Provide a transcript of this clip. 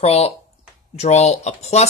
Draw a plus.